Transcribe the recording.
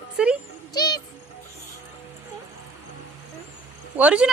சரி. ஒரிஜினல்.